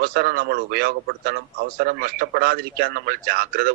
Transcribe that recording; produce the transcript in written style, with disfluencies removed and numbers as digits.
അവസരം നമ്മൾ ഉപയോഗപ്പെടുത്തണം. അവസരം നഷ്ടപ്പെടാതിരിക്കാൻ നമ്മൾ ജാഗ്രത.